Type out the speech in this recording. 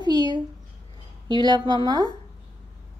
You. You love Mama?